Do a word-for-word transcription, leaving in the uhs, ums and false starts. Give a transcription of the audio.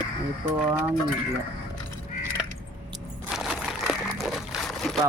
Ito ang bigla. Ipa.